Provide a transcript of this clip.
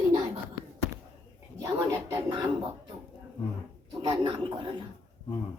নাই বাবা, যেমন একটা নাম ভক্ত, তোমরা নাম করো না।